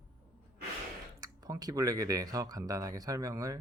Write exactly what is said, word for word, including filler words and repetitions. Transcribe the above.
펑키 블랙에 대해서 간단하게 설명을.